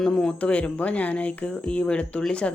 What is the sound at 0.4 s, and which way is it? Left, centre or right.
Speech, left.